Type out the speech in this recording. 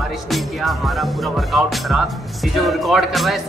बारिश ने किया हमारा पूरा वर्कआउट खराब। ये जो रिकॉर्ड कर रहा है।